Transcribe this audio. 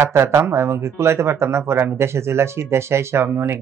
কাতরাতাম এবং কুলাইতে পারতাম না। পরে আমি দেশে চলে আসি। দেশে এসে আমি অনেক।